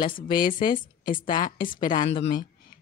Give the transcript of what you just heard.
Las veces está esperándome.